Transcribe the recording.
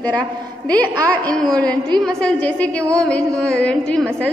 तरह। They are involuntary muscle, जैसे कि वो इनवॉलेंट्री मसल।